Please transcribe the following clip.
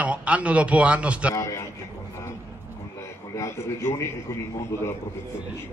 Anno dopo anno stare anche con le altre regioni e con il mondo della protezione civile.